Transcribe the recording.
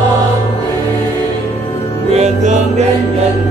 Nguyện thương đến nhân.